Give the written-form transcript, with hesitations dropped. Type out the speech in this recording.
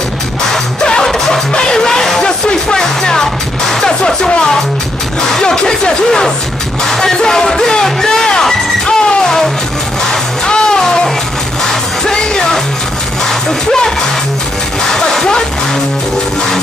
Your sweet friends now. That's what you are. Your kids are heels. And over there now. Oh. Oh. Damn. What? Like what?